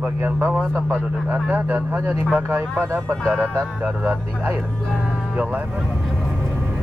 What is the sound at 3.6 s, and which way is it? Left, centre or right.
Speech, right.